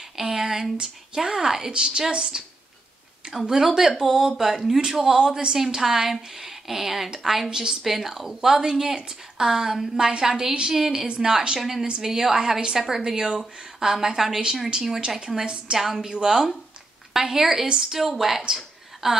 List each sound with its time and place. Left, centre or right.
0.2 s a sound: centre
0.7 s a woman's voice: centre
4.1 s a woman's voice: centre